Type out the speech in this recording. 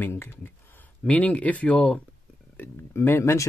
Meaning if you're mentioning